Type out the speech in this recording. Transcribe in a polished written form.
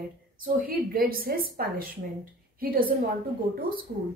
So he dreads his punishment. He doesn't want to go to school.